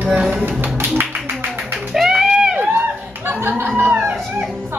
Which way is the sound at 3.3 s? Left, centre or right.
Right.